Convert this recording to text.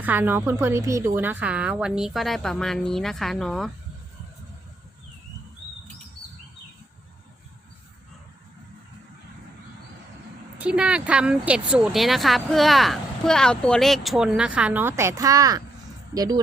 ค่ะเนาะเพื่อนๆพี่ๆดูนะคะ วันนี้ก็ได้ประมาณนี้นะคะเนาะ ที่นาคทำ7สูตรเนี่ยนะคะ เพื่อเอาตัวเลขชนนะคะเนาะแต่ถ้า เดี๋ยวดู